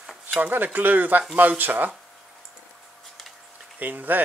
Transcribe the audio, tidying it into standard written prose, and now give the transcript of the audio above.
So I'm going to glue that motor in there.